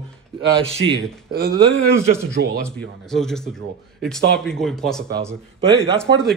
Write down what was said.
Shit. It was just a draw, let's be honest. It was just a draw. It stopped me going plus 1,000. But hey, that's part of the